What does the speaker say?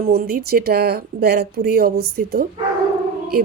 মন্দির, যেটা ব্যারাকপুরেই অবস্থিত।